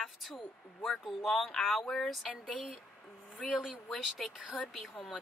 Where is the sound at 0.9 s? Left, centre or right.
Centre.